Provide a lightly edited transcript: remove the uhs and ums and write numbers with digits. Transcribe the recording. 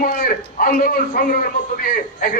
আন্দোলন সংগ্রামের মধ্য দিয়ে।